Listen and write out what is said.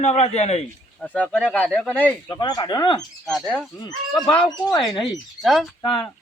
નવરા થયા નહીં. સકરે કાઢ્યો કે નહીં? સકરો કાઢ્યો ને. કાઢ્યો. તો ભાવ કોઈ નહીં. ચમ? તાણ.